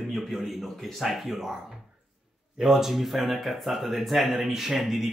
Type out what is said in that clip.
Mio Piolino, che sai che io lo amo. E oggi mi fai una cazzata del genere, mi scendi di